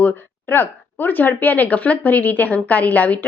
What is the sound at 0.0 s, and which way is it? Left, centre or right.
Speech, left.